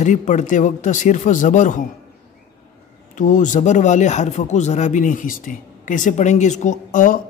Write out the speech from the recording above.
शरीफ पढ़ते वक्त सिर्फ ज़बर हो तो ज़बर वाले हर्फ को ज़रा भी नहीं खींचते। कैसे पढ़ेंगे इसको? अ।